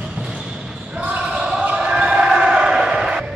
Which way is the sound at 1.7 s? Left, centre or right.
Centre.